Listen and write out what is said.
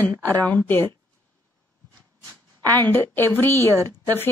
Around there. And every year the